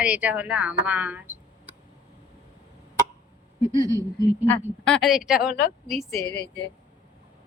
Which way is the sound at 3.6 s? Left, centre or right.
Centre.